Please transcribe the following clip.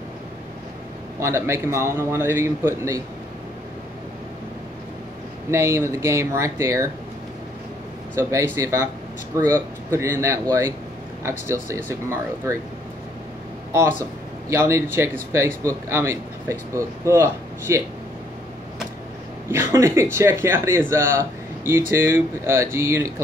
Wind up making my own. I wind up even putting the name of the game right there. So basically, if I screw up, put it in that way, I can still see a Super Mario 3. Awesome. Y'all need to check his Facebook. I mean, Facebook. Ugh, shit. Y'all need to check out his YouTube, G-Unit.